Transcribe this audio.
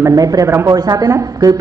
មិនមែនព្រះបរមពោធិសត្វទេណាគឺ។